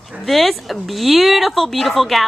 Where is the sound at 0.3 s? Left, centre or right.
Centre.